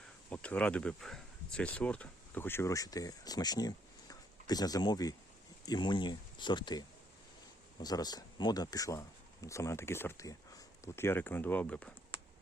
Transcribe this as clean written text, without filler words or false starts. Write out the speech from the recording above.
От радив би б цей сорт, хто хоче вирощувати смачні пізньозимові імунні сорти. Зараз мода пішла саме на такі сорти. Тут я рекомендував би б.